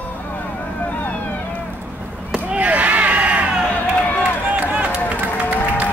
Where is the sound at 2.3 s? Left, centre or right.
Right.